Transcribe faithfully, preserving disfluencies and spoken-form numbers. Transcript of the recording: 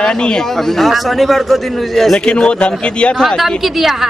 नहीं है। हाँ, शनिवार को दिन। लेकिन वो धमकी दिया था। हाँ, धमकी दिया है।